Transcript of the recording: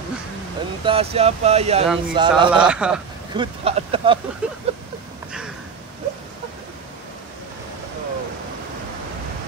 Entah siapa yang salah, ku tak tahu.